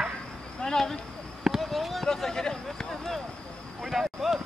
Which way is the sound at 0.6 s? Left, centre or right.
Centre.